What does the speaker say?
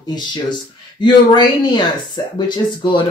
Issues. Uranus, which is good.